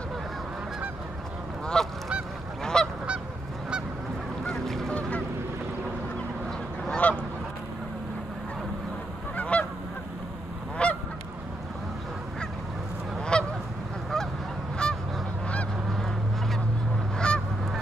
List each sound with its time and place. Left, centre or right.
1.7 s goose: centre
4.5 s goose: centre
7.0 s goose: left
9.4 s goose: left
10.8 s goose: left
13.2 s goose: centre
14.8 s goose: centre
17.2 s goose: centre